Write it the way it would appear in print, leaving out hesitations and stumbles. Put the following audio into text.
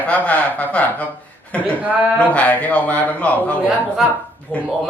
ฟ้าผ่าฟ้าฟาดครับ สวัสดีครับ ลุงผายแกออกมาข้างนอกครับผม ครับผมครับ ผมออก